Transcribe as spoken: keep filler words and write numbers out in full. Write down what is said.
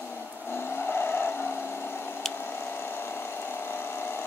(no speech)